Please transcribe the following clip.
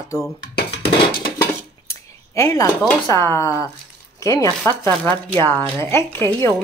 E la cosa che mi ha fatto arrabbiare è che io